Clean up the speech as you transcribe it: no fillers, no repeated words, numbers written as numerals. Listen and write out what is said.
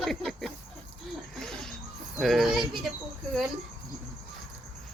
เออ มีแต่ผู้คืน